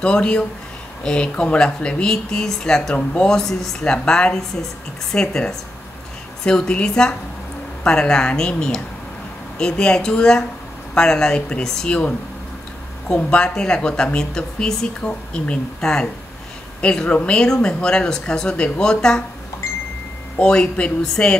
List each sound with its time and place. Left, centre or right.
0.0 s speech: centre
20.4 s speech: centre